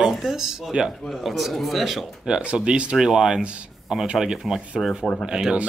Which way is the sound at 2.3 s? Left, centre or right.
Right.